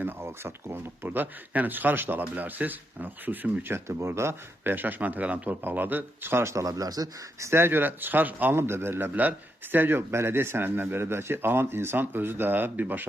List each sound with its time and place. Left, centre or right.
0.0 s speech: right
3.7 s speech: right
7.4 s speech: right
8.5 s speech: right